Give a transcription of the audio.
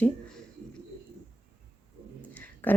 कारण.